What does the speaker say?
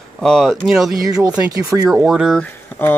You know, the usual thank you for your order.